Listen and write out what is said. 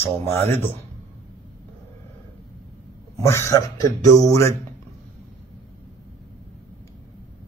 Soomaalidu ma rabto dowlad.